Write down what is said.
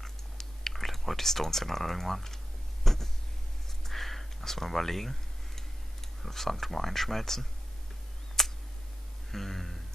Vielleicht brauche ich die Stones ja mal irgendwann. Lass mal überlegen. 5 Sand mal einschmelzen.